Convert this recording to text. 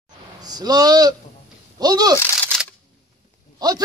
Silahı doldur.